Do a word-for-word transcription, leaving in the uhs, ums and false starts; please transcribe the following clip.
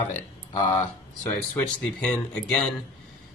It. Uh, so I've switched the pin again.